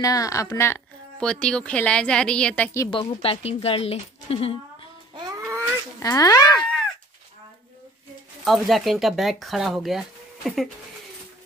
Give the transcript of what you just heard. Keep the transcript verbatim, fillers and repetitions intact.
ना अपना पोती को खिलाए जा रही है ताकि बहू पैकिंग कर ले। आ? अब जाके इनका बैग खड़ा हो गया।